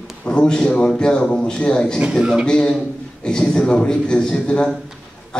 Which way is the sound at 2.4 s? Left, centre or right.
Centre.